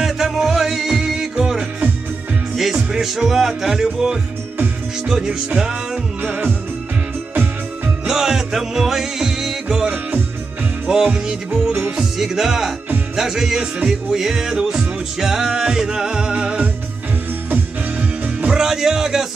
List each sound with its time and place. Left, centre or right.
0.0 s music: centre
2.5 s speech: centre
5.0 s music: centre
8.1 s music: centre
18.2 s music: right
18.6 s music: centre